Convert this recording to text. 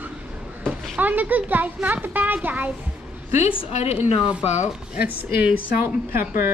On the good guys, not the bad guys. This I didn't know about. It's a salt and pepper.